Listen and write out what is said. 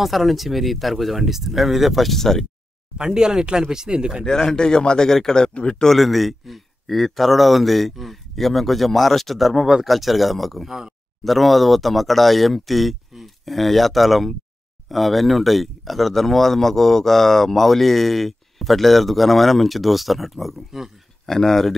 సంవత్సరాల నుంచి మీరు ఈ తర్బూజా పండిస్తున్నారు? మేము ఇదే ఫస్ట్ సారి. పండియాలని ఎట్లా అనిపించింది? ఎందుకంటే అంటే ఇక మా దగ్గర ఇక్కడ విట్టోలు ఉంది, ఈ తరోడా ఉంది. ఇక మేము కొంచెం మహారాష్ట్ర ధర్మాబాద్ కల్చర్ కదా మాకు. ధర్మాబాద్ పోతాం, అక్కడ ఎంతి యాతాళం అవన్నీ ఉంటాయి. అక్కడ ధర్మాబాద్ మాకు ఒక మావులి ఫర్టిలైజర్ దుకాణం అయినా మంచి దోస్తు అన్నట్టు మాకు. ఆయన రెడ్డి.